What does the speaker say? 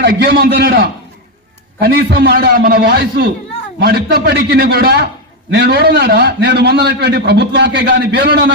అగ్గే మందనడా. కనీసం ఆడ మన వాయిస్ మాడిత్తప్పటికి కూడా నేండు ఊడనాడా, నేండు మందనటువంటి ప్రభుత్వాకే గాని బేనుడ.